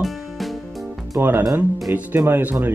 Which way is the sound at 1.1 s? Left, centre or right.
Right.